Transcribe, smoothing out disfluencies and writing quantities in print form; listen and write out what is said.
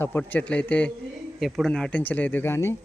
సపోటా చెట్లు అయితే ఎప్పుడు నాటించలేదు కానీ.